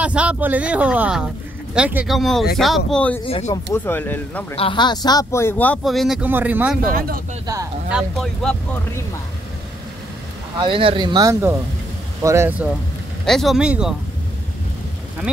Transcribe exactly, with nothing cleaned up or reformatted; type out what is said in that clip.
Sapo le dijo, va. Es que como es sapo que y, es confuso el, el nombre. Ajá, sapo y guapo viene como rimando. Rimando, sapo y guapo rima. Ajá, viene rimando. Por eso. Eso, amigo.